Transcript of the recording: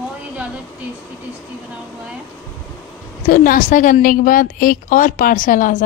बहुत ही ज़्यादा tasty tasty बना हुआ है। तो नाश्ता करने के बाद एक और पार्सल आ।